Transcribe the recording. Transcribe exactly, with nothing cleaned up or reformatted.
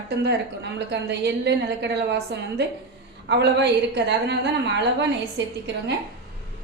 மட்டும்தான் இருக்கும். நம்மளுக்கு அந்த எள்ளு நிலக்கடலை வாசம் வந்து அவ்வளோவா இருக்காது. அதனால தான் நம்ம அளவாக நெய் சேர்த்திக்கிறோங்க.